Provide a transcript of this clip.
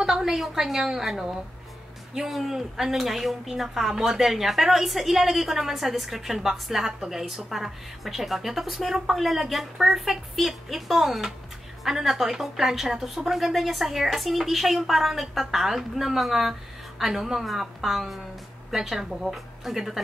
Ko na yung kanyang ano, yung ano niya, yung pinaka-model niya. Pero ilalagay ko naman sa description box lahat to, guys. So, para ma-check out nyo. Tapos, meron pang lalagyan. Perfect fit itong, ano na to, itong plancha na to. Sobrang ganda niya sa hair. As in, hindi siya yung parang nagtatag na mga, ano, mga pang plancha ng buhok. Ang ganda talaga.